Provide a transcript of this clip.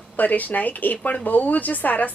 પરેશ નાયક, એ પણ બહુ જ સારા.